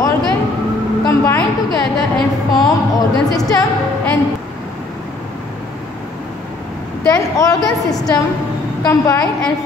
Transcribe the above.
Organ combine together and form organ system, and then organ system combine and